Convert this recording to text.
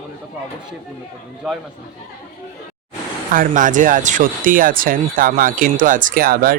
মনের কথা অবশ্যই পূর্ণ করবেন। জয় মা। আর মা যে আজ সত্যিই আছেন তা মা কিন্তু আজকে আবার।